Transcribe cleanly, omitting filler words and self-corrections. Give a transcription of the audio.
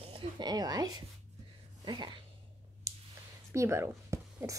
Anyways, okay. Beer bottle. Let's